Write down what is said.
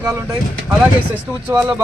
ఉంటాయి. అలాగే షష్ఠి ఉత్సవాల్లో.